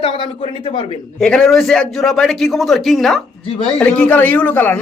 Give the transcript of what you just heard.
দামাদামি করে নিতে পারবেন। এখানে রয়েছে এক জোড়া, বাইরে কি কবুতর? কিং না? জি ভাই। এটা কি colour? Yellow colour.